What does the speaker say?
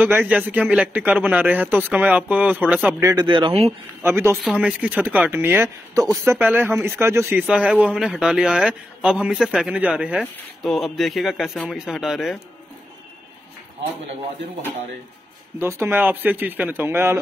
तो गाइस जैसे कि हम इलेक्ट्रिक कार बना रहे हैं तो उसका मैं आपको थोड़ा सा अपडेट दे रहा हूँ। अभी दोस्तों हमें इसकी छत काटनी है, तो उससे पहले हम इसका जो शीशा है वो हमने हटा लिया है। अब हम इसे फेंकने जा रहे हैं, तो अब देखिएगा कैसे हम इसे हटा रहे हैं। हाथ में लगवा दिया, उनको हटा रहे हैं। दोस्तों मैं आपसे एक चीज कहना चाहूंगा यार,